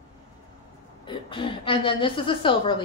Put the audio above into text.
And then this is a silver